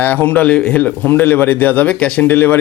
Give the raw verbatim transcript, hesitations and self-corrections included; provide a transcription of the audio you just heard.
Home home delivery দেওয়া যাবে, cash on delivery.